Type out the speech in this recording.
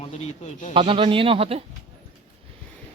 ফাতনাটা নিয়ে নাও হাতে।